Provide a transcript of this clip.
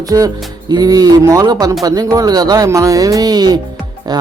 ఇది మామూలుగా పందెం కోళ్ళు కదా, మనం ఏమి.